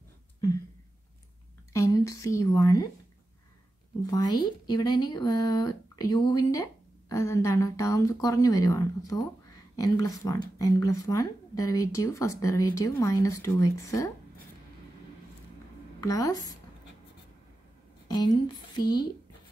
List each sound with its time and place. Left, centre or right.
1.7 s speech: centre
4.0 s speech: centre
16.0 s speech: centre
18.0 s a sound: centre
18.8 s speech: centre